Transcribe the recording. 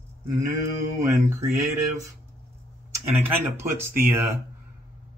New and creative. And it kind of puts the